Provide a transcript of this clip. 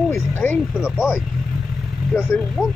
Always aim for the bike because they want